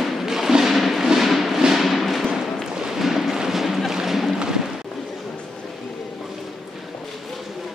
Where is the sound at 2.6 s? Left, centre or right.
Centre.